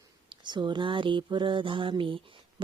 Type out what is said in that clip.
सोनारीपुरधामी.